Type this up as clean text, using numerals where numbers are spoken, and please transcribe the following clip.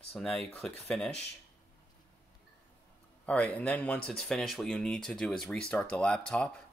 So now you click finish. Alright, and then once it's finished, what you need to do is restart the laptop.